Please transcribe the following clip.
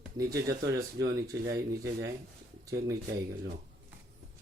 નીચે જતો જશે. જો, નીચે જાય, નીચે જાય, છેક નીચે આવી ગયો. જો.